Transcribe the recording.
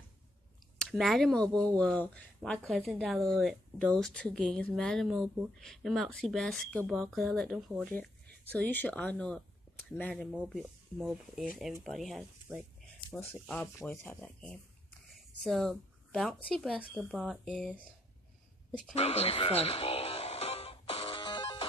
Madden Mobile, well, my cousin downloaded those two games, Madden Mobile and Bouncy Basketball, because I let them hold it. So you should all know what Madden Mobile is. Everybody has, like, mostly all boys have that game. So Bouncy Basketball is, it's kind of fun.